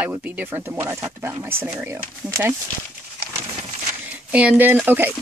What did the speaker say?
Would be different than what I talked about in my scenario, okay? And then, okay,